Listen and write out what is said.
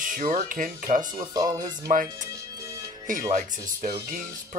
Sure can cuss with all his might. He likes his stogies.